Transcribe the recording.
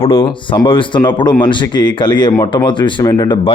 సంభవిస్తున్నప్పుడు మనిషికి కలిగే మొట్టమొదటి విషయం ఏంటంటే.